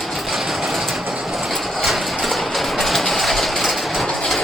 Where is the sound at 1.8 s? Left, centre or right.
Centre.